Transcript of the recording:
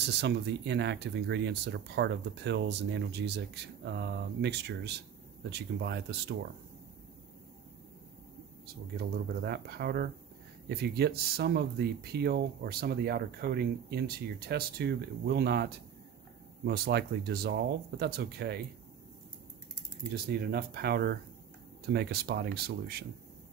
This is some of the inactive ingredients that are part of the pills and analgesic mixtures that you can buy at the store. So we'll get a little bit of that powder. If you get some of the peel or some of the outer coating into your test tube, it will not most likely dissolve, but that's okay. You just need enough powder to make a spotting solution.